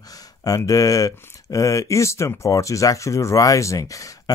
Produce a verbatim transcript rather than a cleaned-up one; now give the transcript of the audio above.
and the uh, eastern part is actually rising.